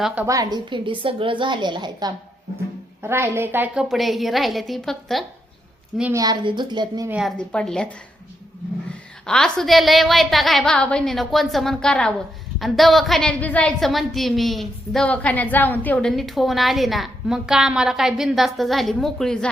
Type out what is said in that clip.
का भांडी फिंडी सगळं झालेलं आहे काम. राहिलंय काय कपडे ही राहिले ती फक्त निमी अर्धी धुतल्यात, निमी अर्धी पडल्यात. असू दे, लय वैताग आहे भावा बहिणीनं, कोणचं मन करावं. आणि दवाखान्यात बी जायचं म्हणते मी. दवाखान्यात जाऊन तेवढं नीट होऊन आली ना, मग कामाला काय बिनधास्त झाली, मोकळी झाली.